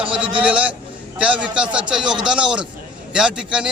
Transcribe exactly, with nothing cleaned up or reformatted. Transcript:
मध्ये दिलेला आहे. त्या विकासाच्या योगदानावरच या ठिकाणी.